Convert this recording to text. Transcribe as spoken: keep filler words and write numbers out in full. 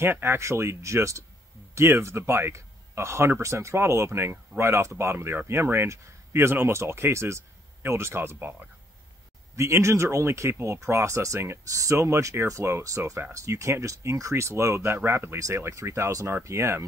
Can't actually just give the bike one hundred percent throttle opening right off the bottom of the R P M range, because in almost all cases, it'll just cause a bog. The engines are only capable of processing so much airflow so fast. You can't just increase load that rapidly, say at like three thousand R P M.